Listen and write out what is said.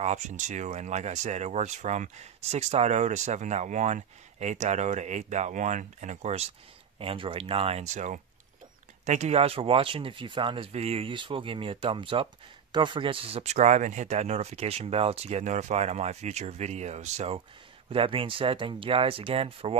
Option 2. And like I said, it works from 6.0 to 7.1, 8.0 to 8.1, and of course Android 9. So thank you guys for watching. If you found this video useful, give me a thumbs up. Don't forget to subscribe and hit that notification bell to get notified on my future videos. So with that being said, thank you guys again for watching.